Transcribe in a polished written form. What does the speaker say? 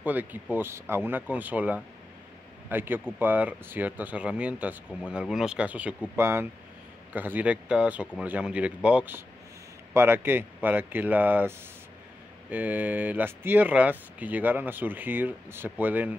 De equipos a una consola hay que ocupar ciertas herramientas, como en algunos casos se ocupan cajas directas o como les llaman direct box. ¿Para qué? Para que las tierras que llegaran a surgir se pueden